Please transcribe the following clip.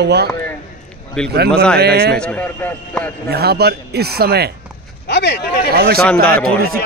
हुआ। बिल्कुल मजा आएगा इस मैच में। यहाँ पर इस समय शानदार बॉल।